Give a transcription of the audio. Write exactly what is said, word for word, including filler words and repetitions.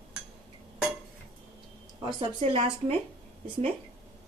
और सबसे लास्ट में इसमें।